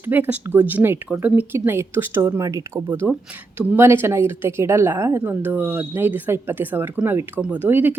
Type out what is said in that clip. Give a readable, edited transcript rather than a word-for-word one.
ಬೇಕಷ್ಟು ಗೊಜ್ಜನ್ನ ಇಟ್ಕೊಂಡು ಮಿಕ್ಕಿದನ್ನ ಎತ್ತು ಸ್ಟೋರ್ ಮಾಡಿ ಇಟ್ಕೊಬೋದು. ತುಂಬಾ ಚೆನ್ನಾಗಿರುತ್ತೆ, ಕೆಡಲ್ಲ. ಒಂದು 15 ದಿವಸ 20 ದಿವಸವರೆಗೂ ನಾವು ಇಟ್ಕೊಬೋದು. ಇದಕ್ಕೆ.